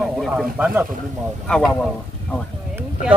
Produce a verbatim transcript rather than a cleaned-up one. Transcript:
Bana to luma. Awa, awa, awa. Awa.